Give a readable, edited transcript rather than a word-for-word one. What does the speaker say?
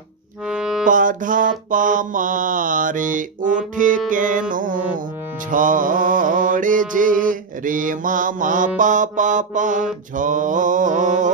পা ধা পা মারে ওঠে কেন ঝড়ে যে, রে মা মা পা পা পা ঝড়।